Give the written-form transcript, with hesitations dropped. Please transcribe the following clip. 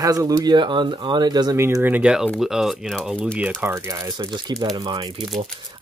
Has a Lugia on it doesn't mean you're going to get a Lugia card, guys. So just keep that in mind, people.